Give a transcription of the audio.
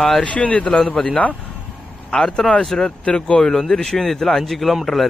ரிஷிவந்தியத்தில் வந்து பார்த்தீங்கன்னா அர்த்தநாரீஸ்வரர் திருக்கோவில் வந்து ரிஷிவந்தியத்தில் 5 கிலோமீட்டரில்.